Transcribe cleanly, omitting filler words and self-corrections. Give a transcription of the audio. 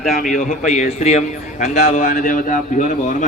యోహపయే శ్రియం గంగా భవాని దేవతాభ్యో నమో నమః.